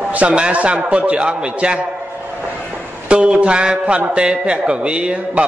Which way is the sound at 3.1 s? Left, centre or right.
Right.